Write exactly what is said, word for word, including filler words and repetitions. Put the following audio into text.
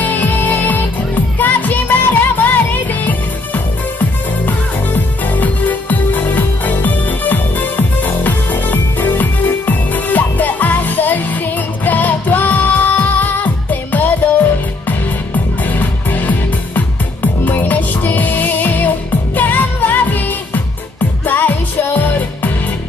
Cad și mereu mă ridic. Dacă astăzi simt că toate mă dor, mâine știu că-mi va fi mai ușor.